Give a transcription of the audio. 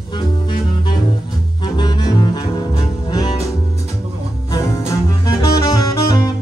(no speech)